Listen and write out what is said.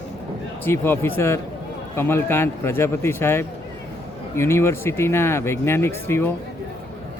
Chief officer Kamalkant Prajapati સાહેબ, યુનિવર્સિટીના વૈજ્ઞાનિકશ્રીઓ.